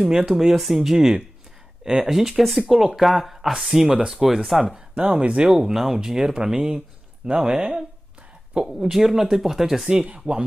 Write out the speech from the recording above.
Meio assim de a gente quer se colocar acima das coisas, sabe? Não, mas eu não, o dinheiro para mim, não é. O dinheiro não é tão importante assim, o